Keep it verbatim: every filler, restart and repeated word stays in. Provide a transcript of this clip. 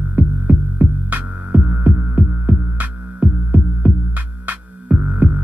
(no speech)